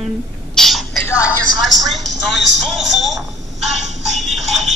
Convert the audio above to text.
Hey, Doc, get some ice cream? It's only a spoonful.